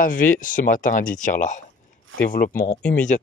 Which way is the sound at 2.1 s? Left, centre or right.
Right.